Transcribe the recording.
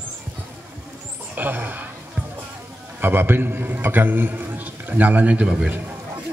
Pak Babin pegang nyalanya itu, Pak Babin.